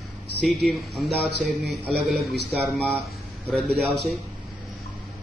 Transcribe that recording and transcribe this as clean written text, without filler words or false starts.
C team Ahmedabad શહેરની અલગ અલગ વિસ્તારમાં ફરજ બજાવશે.